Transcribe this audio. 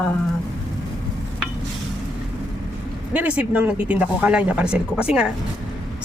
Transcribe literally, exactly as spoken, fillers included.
Uh, ni-receive ng nagtitinda ko, akala niya parcel ko. Kasi nga,